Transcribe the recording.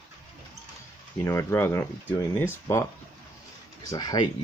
You know, I'd rather not be doing this, but because I hate